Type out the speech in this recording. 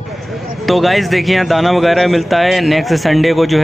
तो गाइस देखिए यहाँ दाना वगैरह मिलता है। नेक्स्ट संडे को जो।